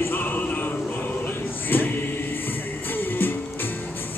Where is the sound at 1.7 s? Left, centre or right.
Left.